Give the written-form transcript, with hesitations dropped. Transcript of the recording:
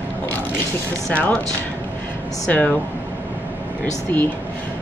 Hold on, let me take this out. So here's the